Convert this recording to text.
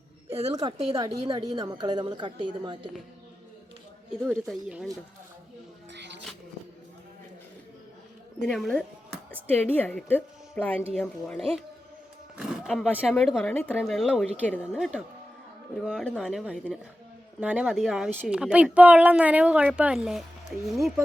ഇതിൽ കട്ട് ചെയ്ത് അടിയിൽ നിന്ന് അടിയിൽ നിന്ന് മക്കളെ നമ്മൾ കട്ട് ചെയ്ത് മാറ്റുന്നത്. ഇതൊരു തയ്യാണ് കണ്ടോ. ഇത് നമ്മൾ സ്റ്റഡി ആയിട്ട് പ്ലാന്റ് ചെയ്യാൻ പോവാണേ. അമ്പാശാമ്മയോട് പറയണേ ഇത്രയും വെള്ളം ഒഴിക്കരുതെന്ന് കേട്ടോ. ഒരുപാട് നനവാണ് ഇതിന്, നനവ് അധികം ആവശ്യമില്ല. അപ്പൊ ഇപ്പൊ ഉള്ള നനവ് കുഴപ്പമല്ലേ? ഇനിയിപ്പോൾ.